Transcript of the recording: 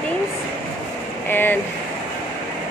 And.